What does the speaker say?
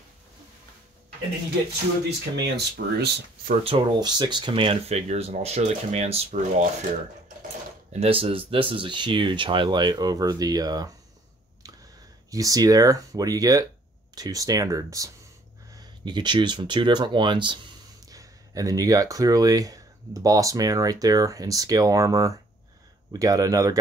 And then you get two of these command sprues for a total of 6 command figures, and I'll show the command sprue off here. And this is a huge highlight over the, you see there, what do you get? 2 standards. You could choose from 2 different ones. And then you got clearly the boss man right there in scale armor. We got another guy.